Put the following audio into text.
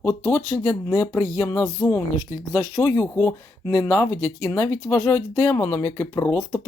Оточення неприємна зовнішність, за що його ненавидять і навіть вважають демоном, який просто